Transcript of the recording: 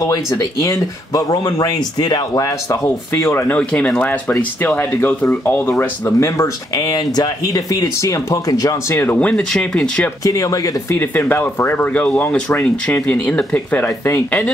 The way to the end, but Roman Reigns did outlast the whole field. I know he came in last, but he still had to go through all the rest of the members, and he defeated CM Punk and John Cena to win the championship. Kenny Omega defeated Finn Balor forever ago, longest reigning champion in the pic fed, I think. And